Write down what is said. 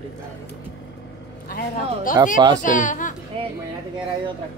Está fácil. Imagínate que era de otra.